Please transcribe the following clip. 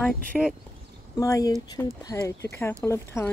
I checked my YouTube page a couple of times.